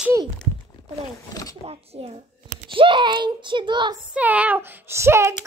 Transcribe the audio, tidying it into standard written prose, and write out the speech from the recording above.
Peraí, deixa eu tirar aqui ela. Gente do céu! Chegou!